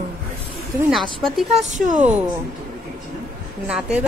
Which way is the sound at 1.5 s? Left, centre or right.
Right.